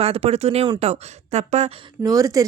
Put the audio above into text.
బాధపడుతూనే ఉంటావు తప్ప నోరు తెరిచి.